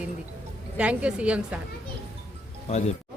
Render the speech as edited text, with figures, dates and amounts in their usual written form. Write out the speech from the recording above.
Thank you CM sir.